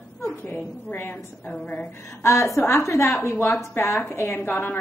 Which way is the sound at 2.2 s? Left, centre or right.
Left.